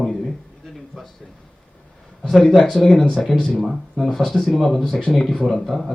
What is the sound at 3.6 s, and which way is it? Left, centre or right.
Speech, centre.